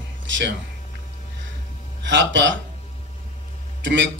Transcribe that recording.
Shem. Hapa.